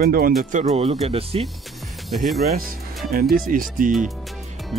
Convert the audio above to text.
Even though on the third row, look at the seat, the headrest, and this is the